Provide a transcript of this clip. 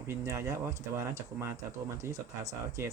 Abhiññāya vavakkhitvāna cakkhumā, tato āmantayi satthā sāvake